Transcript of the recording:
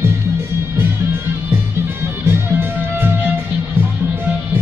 (no speech)